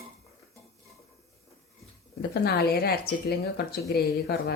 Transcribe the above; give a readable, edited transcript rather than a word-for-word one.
ഇതിപ്പോൾ നാളികേരം അരച്ചിട്ടില്ലെങ്കിൽ കുറച്ച് ഗ്രേവി കുറവാണ്.